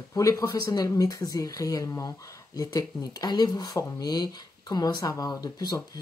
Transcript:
Pour les professionnels, maîtrisez réellement les techniques. Allez vous former, commencez à avoir de plus en plus.